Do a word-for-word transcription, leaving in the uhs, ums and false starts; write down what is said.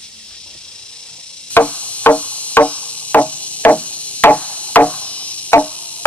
(no speech)